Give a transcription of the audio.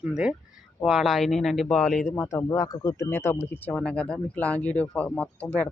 వాళ్ళ ఆయనేనండి బాగాలేదు. మా తమ్ముడు అక్క కూతుర్నే తమ్ముడికి ఇచ్చామన్నా కదా. మీకు లాంగ్ వీడియో మొత్తం పెడతాను.